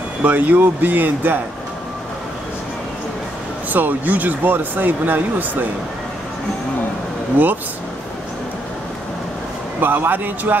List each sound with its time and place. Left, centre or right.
0.2 s speech: right
3.7 s speech: right
7.4 s speech: right
9.8 s speech: right